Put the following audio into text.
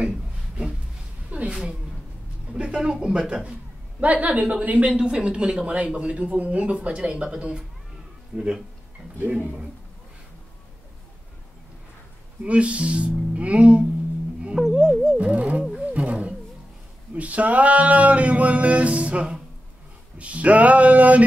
Uleka no kumbata. Nabemba bwino, imbeni tumfwe imwe tumone nga mwalaimba bwino tumfwe, mwimbe ifyo bachilaimba apa tumfwe. Ndeimba. Mushala ni mwa Lesa, mushala ni